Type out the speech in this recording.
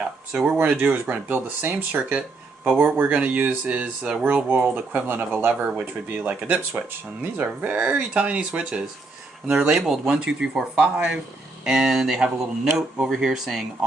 So what we're going to do is we're going to build the same circuit, but what we're going to use is the real world equivalent of a lever, which would be like a dip switch. And these are very tiny switches, and they're labeled 1, 2, 3, 4, 5, and they have a little note over here saying